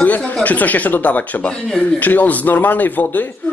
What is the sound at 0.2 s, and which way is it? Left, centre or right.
Speech, left.